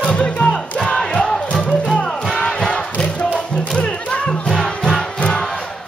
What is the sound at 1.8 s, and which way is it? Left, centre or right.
Music, left.